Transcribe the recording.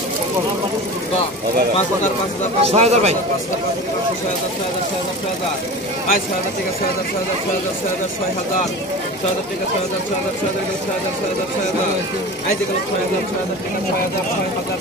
5000 5000 6000 ভাই। 5000 5000 6000 6000 6000 6000 ভাই 6000 টাকা 6000 6000 6000 6000 6000 6000 টাকা 6000 6000 6000 6000 6000 6000 এই যে গেল 6000 6000 টাকা 6000 6000।